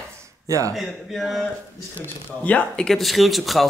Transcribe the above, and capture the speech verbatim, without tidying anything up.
Ja. Hey, heb je de schilletjes opgehaald? Ja, ik heb de schilletjes opgehaald.